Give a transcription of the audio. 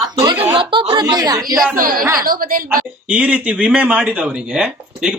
ಈಗ ಒಬ್ಬೊಬ್ರದ್ದು ಈಗ. ಕೆಲವು ಬದಿಯಲ್ಲಿ ಈ ರೀತಿ ವಿಮೆ ಮಾಡಿದವರಿಗೆ ಈಗ.